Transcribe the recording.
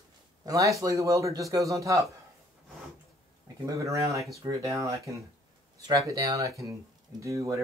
And lastly, the welder just goes on top. I can move it around, I can screw it down, I can strap it down, I can do whatever.